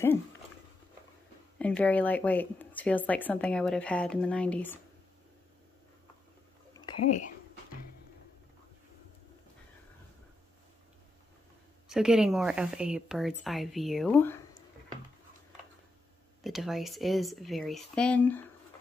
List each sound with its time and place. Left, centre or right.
1.6 s a woman's voice: centre
6.8 s a sound: centre
11.9 s a woman's voice: centre
16.4 s a woman's voice: centre